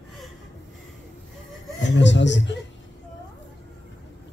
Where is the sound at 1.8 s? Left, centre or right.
Left.